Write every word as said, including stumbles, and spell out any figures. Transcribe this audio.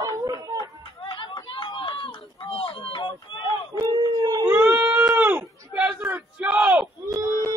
Woo! You guys are a joke!